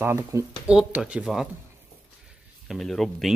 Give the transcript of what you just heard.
Com outro ativado. Já melhorou bem.